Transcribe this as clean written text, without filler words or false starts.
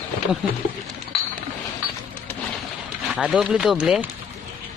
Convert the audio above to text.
Ah, doble-doble.